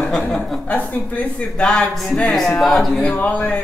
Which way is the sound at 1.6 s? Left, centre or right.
Centre.